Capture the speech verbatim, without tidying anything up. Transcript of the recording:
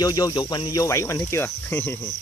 Vô vô chuột mình, vô bẫy mình thấy chưa?